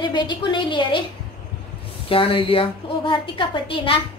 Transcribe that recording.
मेरे बेटी को नहीं लिया रे। क्या नहीं लिया? वो भारती का पति ना।